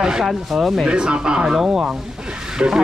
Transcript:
山、和美、海龙王。